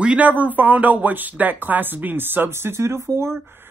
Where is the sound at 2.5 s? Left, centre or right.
Right.